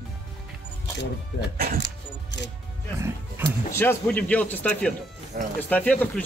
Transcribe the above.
45. Сейчас будем делать эстафету. Эстафета включается.